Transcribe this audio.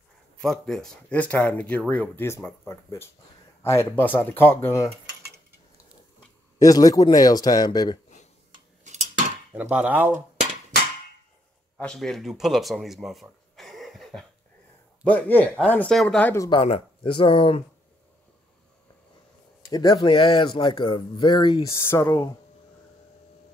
Fuck this. It's time to get real with these motherfucking bitches. I had to bust out the caulk gun. It's liquid nails time, baby. In about an hour, I should be able to do pull-ups on these motherfuckers. But yeah, I understand what the hype is about now. It definitely adds like a very subtle